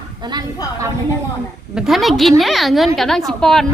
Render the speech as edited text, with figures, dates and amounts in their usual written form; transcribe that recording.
ตอนนั้นตำหัวน่ะ มันท่านได้กินเนี่ยเงินกำลังสิป้อน